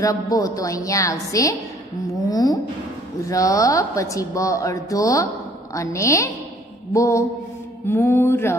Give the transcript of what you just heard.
રબ્બો. તો અહીંયા આવશે મુ ર, પછી બ અડધો અને બો, મુર.